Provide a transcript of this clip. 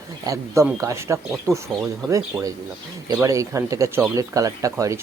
একদম গাছটা কত সহজভাবে করে দিলাম। এবারে এখান থেকে চকলেট কালারটা, খয়েরি।